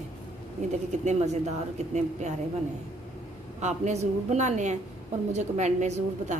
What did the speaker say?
ये देखिए कितने मज़ेदार और कितने प्यारे बने हैं। आपने ज़रूर बनाने हैं और मुझे कमेंट में ज़रूर बताना।